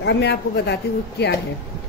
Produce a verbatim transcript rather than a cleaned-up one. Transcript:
अब मैं आपको बताती हूँ क्या है।